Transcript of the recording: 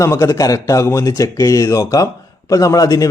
നമുക്കത് കറക്റ്റ് ആകുമോ എന്ന് ചെക്ക് ചെയ്ത് നോക്കാം. അപ്പോൾ നമ്മൾ അതിന്